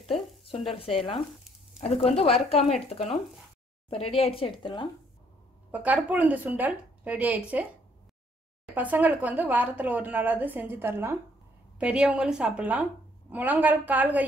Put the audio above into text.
எடுத்து சுண்டல் செய்யலாம். அதுக்கு வந்து வறுக்காமல் எடுத்துக்கணும். இப்போ ரெடி ஆயிடுச்சு, எடுத்துடலாம். இப்போ கருப்புளுந்து சுண்டல் ரெடி ஆயிடுச்சு. பசங்களுக்கு வந்து வாரத்தில் ஒரு நாளாவது செஞ்சு தரலாம். பெரியவங்களும் சாப்பிட்லாம். முழங்கால் கால்கை.